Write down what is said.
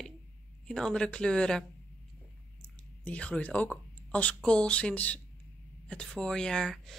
In andere kleuren. Die groeit ook als kool sinds het voorjaar.